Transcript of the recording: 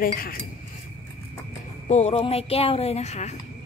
เลยค่ะ ปลูกลงในแก้วเลยนะคะ